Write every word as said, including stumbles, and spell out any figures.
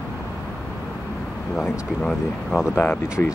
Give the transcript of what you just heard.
I think it's been rather, rather badly treated.